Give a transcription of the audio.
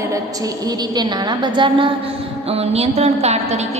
છે, એ રીતે નાણાં બજારના નિયંત્રણકાર તરીકે.